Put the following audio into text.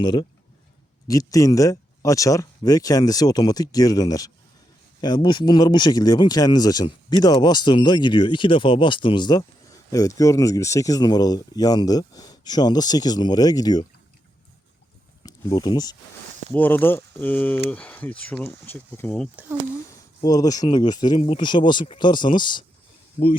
Bunları gittiğinde açar ve kendisi otomatik geri döner. Yani bunları bu şekilde yapın, kendiniz açın. Bir daha bastığımda gidiyor. İki defa bastığımızda evet, gördüğünüz gibi 8 numaralı yandı. Şu anda 8 numaraya gidiyor botumuz. Bu arada şunu çek bakayım oğlum. Tamam. Bu arada şunu da göstereyim. Bu tuşa basık tutarsanız bu